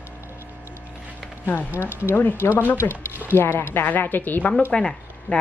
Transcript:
Rồi, đó, vô đi, vô bấm nút đi. Dạ, đà ra cho chị bấm nút cái nè.